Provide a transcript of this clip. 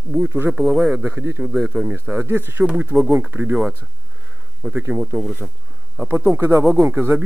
Будет уже половая доходить вот до этого места. А здесь еще будет вагонка прибиваться. Вот таким вот образом. А потом, когда вагонка забьется,